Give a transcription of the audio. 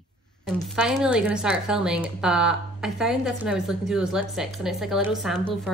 I'm finally gonna start filming, but I found this when I was looking through those lipsticks, and it's like a little sample for